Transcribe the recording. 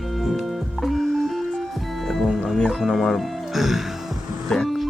এবং আমি এখন আমার ব্যাগ।